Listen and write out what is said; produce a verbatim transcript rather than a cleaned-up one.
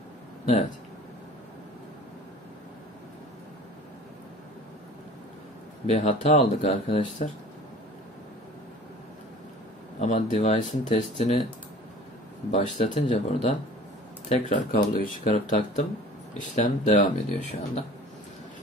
Evet. Bir hata aldık arkadaşlar. Ama device'ın testini başlatınca buradan tekrar kabloyu çıkarıp taktım. İşlem devam ediyor şu anda.